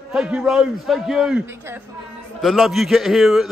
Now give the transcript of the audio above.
Thank you, Rose. Thank you. Be careful. The love you get here at